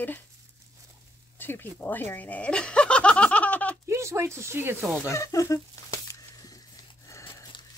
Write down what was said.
Two people hearing aid. You just wait till she gets older.